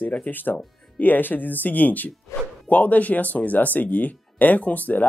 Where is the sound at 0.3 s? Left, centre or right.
Left.